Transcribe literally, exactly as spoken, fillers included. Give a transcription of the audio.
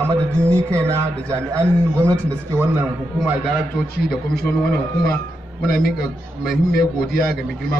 Madadin ni kaina da jami'an gwamnatin da suke wannan hukuma, daraktoci da kwamishinonin wannan hukuma, muna miƙa muhimmiyar godiya ga mai girma.